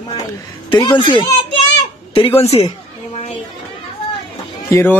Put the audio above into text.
तेरी कौन सी है? तेरी कौन सी है? ये.